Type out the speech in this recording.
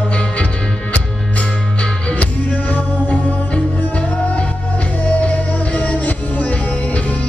You don't wanna know them anyway.